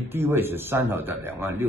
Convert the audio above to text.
低位是3号的26,000。